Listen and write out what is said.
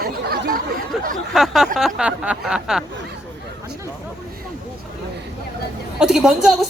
어떻게 먼저 하고